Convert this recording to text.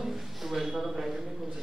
2 alpha का bracket नहीं खोल सकते।